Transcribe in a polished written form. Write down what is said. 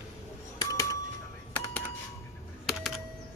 Esta red social por lo que te presento.